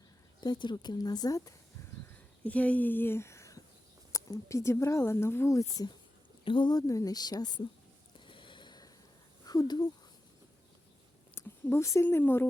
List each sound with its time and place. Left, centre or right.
0.4 s speech: left
2.4 s speech: centre; by 5.9 s left
6.4 s a woman's voice: left
6.7 s speech: left
8.3 s a sound: left
9.5 s speech: left
11.3 s a sound: left
12.1 s speech: left